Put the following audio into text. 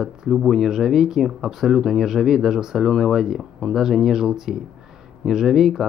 От любой нержавейки, абсолютно не ржавеет даже в соленой воде. Он даже не желтеет. Нержавейка,